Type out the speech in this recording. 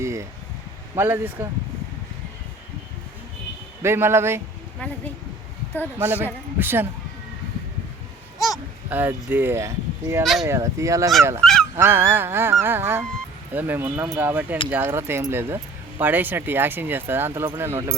మళ్ళీ తీసుకో బై, మళ్ళా బై, మళ్ళీ బై, హుషాను. అది తీయాలా వేయాలా, తీయాలా వేయాలా. ఏదో మేము ఉన్నాం కాబట్టి అని జాగ్రత్త ఏం లేదు. పడేసినట్టు యాక్షన్ చేస్తుంది, అంతలోపలే నోట్లో.